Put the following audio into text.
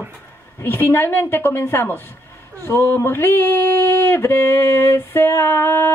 Y finalmente comenzamos. Somos libres, sea.